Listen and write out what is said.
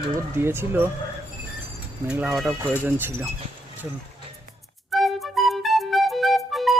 রোদ দিয়েছিল, মেঘলা হওয়াটা প্রয়োজন ছিল। চলুন।